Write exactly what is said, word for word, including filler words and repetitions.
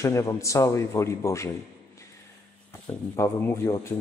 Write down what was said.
Wam całej woli Bożej. Paweł mówi o tym.